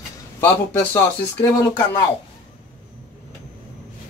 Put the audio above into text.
Fala pro pessoal, se inscreva no canal.